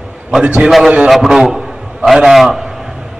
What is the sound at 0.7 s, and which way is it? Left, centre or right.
A man's voice, centre.